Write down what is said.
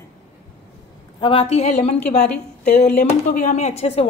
अब आती है लेमन की बारी। तो लेमन को भी हमें अच्छे से